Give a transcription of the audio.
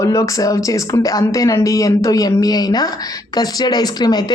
బౌల్లోకి సర్వ్ చేసుకుంటే అంతేనండి, ఎంతో యమ్మీ అయిన custard ice cream అయితే.